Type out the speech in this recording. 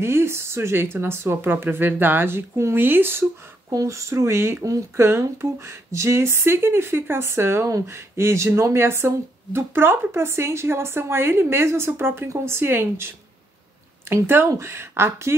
O sujeito na sua própria verdade, e com isso construir um campo de significação e de nomeação do próprio paciente em relação a ele mesmo, ao seu próprio inconsciente. Então, aqui